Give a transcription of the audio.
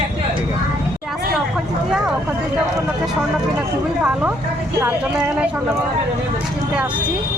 ঠিক আছে। আজকে অক্ষয় তৃতীয়া, অক্ষয় তৃতীয়া উপলক্ষে স্বর্ণ কেনা খুবই ভালো, তার জন্য এখানে স্বর্ণ কিনতে আসছি।